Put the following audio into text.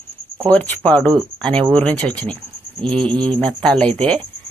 కోర్చిపాడు అనే ఊరు నుంచి వచ్చినాయి ఈ మెత్తాళ్ళు అయితే.